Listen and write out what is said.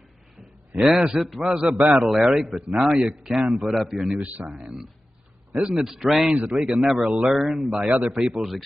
Yes, it was a battle, Eric, but now you can put up your new sign. Isn't it strange that we can never learn by other people's